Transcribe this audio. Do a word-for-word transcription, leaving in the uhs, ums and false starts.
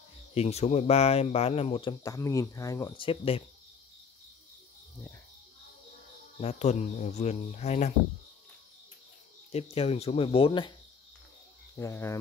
Hình số mười ba em bán là một trăm tám mươi nghìn, hai ngọn xếp đẹp. Lá tuần ở vườn hai năm. Tiếp theo hình số mười bốn này là.